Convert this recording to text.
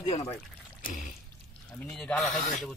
দিও না ভাই, আমি নিজে গালা খাইতে খাইতে।